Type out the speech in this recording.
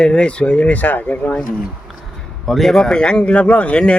เลยสวยเลยซ่าจักหน่อย พอลี่ แต่ว่าไปหยังรับรองเห็นแน่